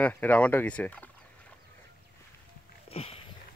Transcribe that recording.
হ্যাঁ, এটা আমারটা কিসে?